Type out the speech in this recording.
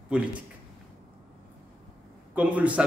Politique. Comme vous le savez,